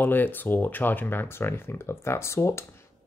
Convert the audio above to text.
Wallets or charging banks or anything of that sort.